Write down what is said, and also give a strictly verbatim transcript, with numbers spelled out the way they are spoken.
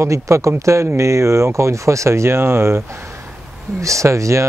Revendique pas comme tel, mais euh, encore une fois, ça vient, euh, ça vient.